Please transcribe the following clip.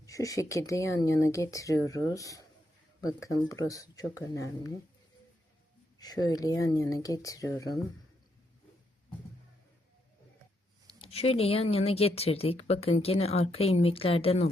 Şu şekilde yan yana getiriyoruz. Bakın burası çok önemli. Şöyle yan yana getiriyorum. Şöyle yan yana getirdik. Bakın gene arka ilmeklerden